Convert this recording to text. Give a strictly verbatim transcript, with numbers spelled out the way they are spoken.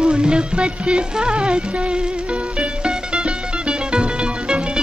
उल्फत का असर।